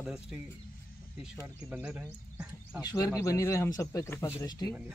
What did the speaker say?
दृष्टि ईश्वर की बने रहे। ईश्वर की बनी रहे हम सब पे कृपा दृष्टि।